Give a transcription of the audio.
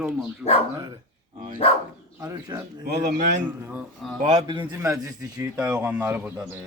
Olmamış orada. Arışan. Valla mən bax birinci məclisdir ki, dayıoğanları buradadır.